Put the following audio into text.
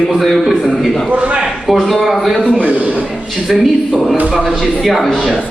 Музею писанки. Кожного разу я думаю, чи це місто назвали в честь явища,